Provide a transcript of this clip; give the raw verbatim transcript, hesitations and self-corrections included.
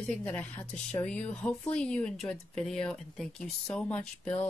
Everything that I had to show you. Hopefully you enjoyed the video, and thank you so much, Bill.